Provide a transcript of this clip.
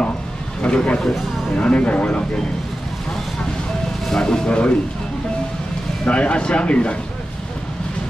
啊，就挂这，按呢五个人给你，来五个而已。来啊，香鱼来。